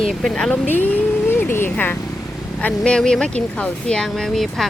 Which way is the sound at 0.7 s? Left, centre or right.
Left.